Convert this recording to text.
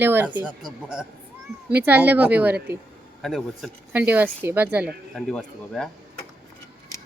वरती मी चालले बाबे वरती. खांदे उभं चल. थंडी वाजते, बस झालं. थंडी वाजते बाब्या.